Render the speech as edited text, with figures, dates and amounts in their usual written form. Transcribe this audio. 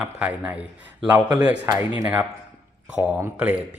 ภายใน เราก็เลือกใช้นี่นะครับของเกรด